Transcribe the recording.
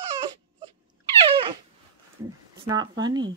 It's not funny.